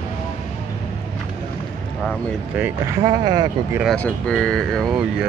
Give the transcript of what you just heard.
Rame, cek. Aku kira sepi. Oh iya.